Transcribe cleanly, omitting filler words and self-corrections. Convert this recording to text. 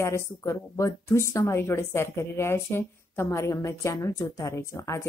ત્યારે શું કરવું, બધું જ તમારી જોડે શેર કરી રહ્યા છે. તમારી અમે ચેનલ જોતા રહેજો. આજે.